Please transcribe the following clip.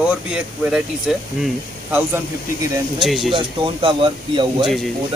और भी एक वेराइटीज है 1050 की रेंज में, पूरा स्टोन का वर्क किया हुआ है।